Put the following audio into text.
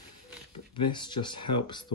But this just helps the